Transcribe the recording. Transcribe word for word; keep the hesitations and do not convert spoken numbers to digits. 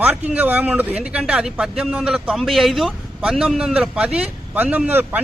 Marking ఏమి ఉండదు. ఎందుకంటే అది పద్దెనిమిది వందల తొంభై ఐదు, పంతొమ్మిది వందల పది, పంతొమ్మిది వందల.